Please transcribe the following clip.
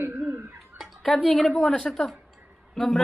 ꯀꯌꯥꯝ ꯌꯦꯡꯒꯦꯅꯦ ꯏꯕꯨꯡꯉꯣ ꯅꯁꯛꯇꯣ? ꯉꯝꯕ꯭ꯔꯥ?